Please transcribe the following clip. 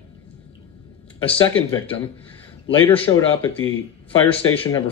A second victim later showed up at the fire station number